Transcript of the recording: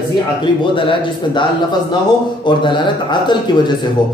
अक्ली वो दलालत जिसमें दाल लफ्ज़ ना हो और दलालत अक़ल की वजह से हो।